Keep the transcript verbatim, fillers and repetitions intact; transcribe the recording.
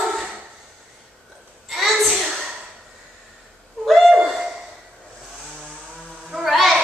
And two. Woo! All right.